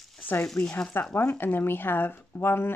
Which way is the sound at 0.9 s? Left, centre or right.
Left.